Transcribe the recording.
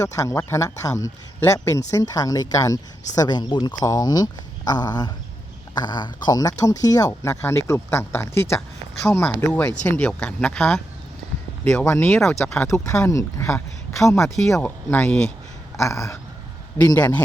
ยวทางวัฒนธรรม และเป็นเส้นทางในการแสวงบุญของนักท่องเที่ยวนะคะในกลุ่มต่างๆที่จะเข้ามาด้วยเช่นเดียวกันนะคะ เดี๋ยววันนี้เราจะพาทุกท่านนะคะเข้ามาเที่ยวใน ดินแดนแห่ง